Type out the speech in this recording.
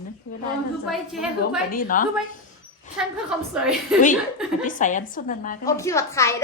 เวลา คือไปเจ๊ คือไป นี่เนาะ คือไป ฉันเพื่อความสวย อุ้ย ตี้ใส่อันสุดนั้นมาก็ เอาที่ว่าไทย